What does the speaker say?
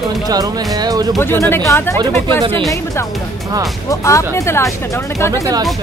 उन चारों में है वो जो उन्होंने कहा था ना कि मैं क्वेश्चन नहीं बताऊंगा, हाँ, वो आपने तलाश करना। उन्होंने कहा था कि।